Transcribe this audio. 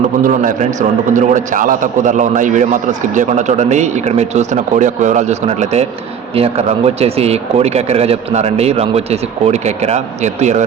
రెండు పుంజులు ఉన్నాయి ఫ్రెండ్స్. రెండు పుంజులు కూడా చాలా తక్కువ ధరలో ఉన్నాయి. ఈ వీడియో మాత్రం స్కిప్ చేయకుండా చూడండి. ఇక్కడ మీరు చూస్తున్న కోడి యొక్క వివరాలు చూసుకున్నట్లయితే దీని యొక్క రంగు వచ్చేసి కోడి కక్కెరగా చెప్తున్నారండి. రంగు వచ్చేసి కోడి కక్కెర, ఎత్తు 20.